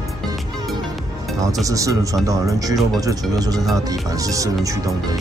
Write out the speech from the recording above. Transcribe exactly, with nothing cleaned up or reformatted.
然后这是四轮传动，Range Rover 最主要就是它的底盘是四轮驱动的。